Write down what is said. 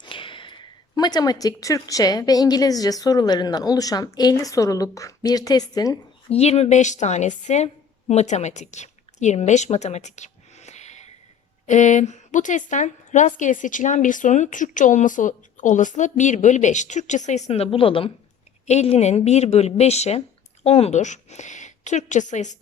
Matematik, Türkçe ve İngilizce sorularından oluşan 50 soruluk bir testin 25 tanesi matematik. 25 matematik. Bu testten rastgele seçilen bir sorunun Türkçe olması olasılığı 1 bölü 5. Türkçe sayısını da bulalım. 50'nin 1 bölü 5'i 10'dur. Türkçe sayısı.